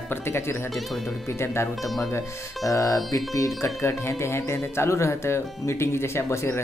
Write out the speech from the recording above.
प्रत्येकाची राहते थोडी थोडी पित्यात दारू, तर मग पीट पीट कटकट हे ते हे ते हे ते चालू राहतं. मीटिंग जशा बसेल.